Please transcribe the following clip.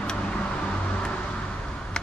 (no speech)